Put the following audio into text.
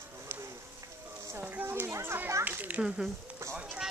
So Ian has to go.